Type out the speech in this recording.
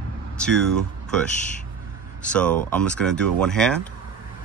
2, push. So I'm just gonna do it one hand.